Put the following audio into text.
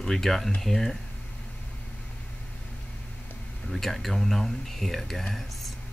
What we got in here? What do we got going on in here, guys?